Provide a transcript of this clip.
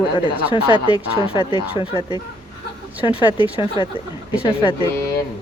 Schon fertig, schon fertig, schon fertig, schon fertig, schon fertig, ist schon fertig.